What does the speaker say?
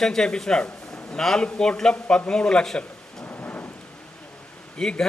చేపించినాడు 4,13,00,000. ఈ.